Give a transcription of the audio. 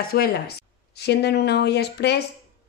Cazuelas. Siendo en una olla express.